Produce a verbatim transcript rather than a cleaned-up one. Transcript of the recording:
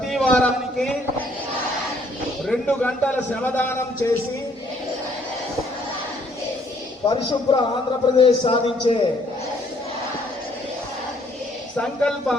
ప్రతి వారానికి రెండు గంటల శ్రమదానం చేసి పరిశుభ్ర ఆంధ్రప్రదేశ్ సాధించే సంకల్ప.